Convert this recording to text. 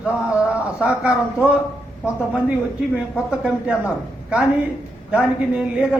సహకారంతో కొంతమంది వచ్చి మేము కొత్త కమిటీ అన్నారు. కానీ దానికి నేను లీగల్.